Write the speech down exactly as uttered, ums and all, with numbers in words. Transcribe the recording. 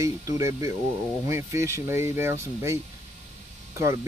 Threw that bit, or, or went fishing, laid down some bait, caught a